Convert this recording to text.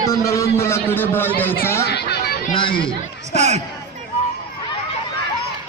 नवीन मुलाकडे बॉल द्यायचा नाही. स्टार्ट.